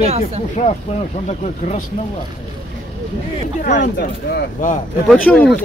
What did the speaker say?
Этих ушах, потому что он такой красноватый. Да. А почему?